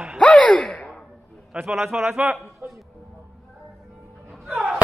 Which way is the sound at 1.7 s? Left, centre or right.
Centre.